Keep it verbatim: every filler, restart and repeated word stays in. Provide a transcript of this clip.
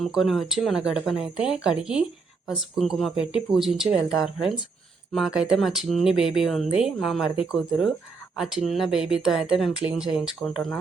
అమ్ముకొని వచ్చి మన గడపనైతే కడిగి పసుపు కుంకుమ పెట్టి పూజించి వెళ్తారు ఫ్రెండ్స్. మాకైతే మా చిన్ని బేబీ ఉంది, మా మరిది కూతురు. ఆ చిన్న బేబీతో అయితే మేము క్లీన్ చేయించుకుంటున్నాం.